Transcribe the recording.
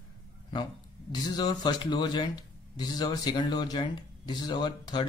Now this is our first lower joint, this is our second lower joint, this is our third.